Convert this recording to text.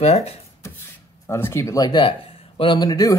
Back. I'll just keep it like that. What I'm going to do,